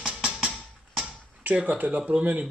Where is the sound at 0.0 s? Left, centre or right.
Centre.